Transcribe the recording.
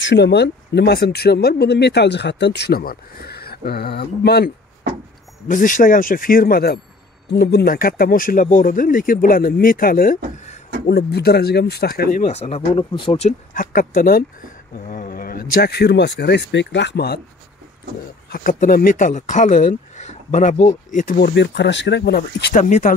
Tushunaman, nimasini tushunaman? Buni metall jihatdan tushunaman. Man biz ishlagan o'sha firmada bundan katta mashinalar bor edi, lekin bularni metali uni bu darajaga mustahkam emas. Ana buni misol uchun haqiqatdan ham JAC firmasiga respekt, rahmat. Haqiqatdan ham metali qalin. Mana bu e'tibor berib qarash kerak. Mana bu ikkita metall.